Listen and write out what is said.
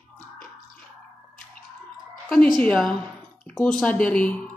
Kani siya kusa diri.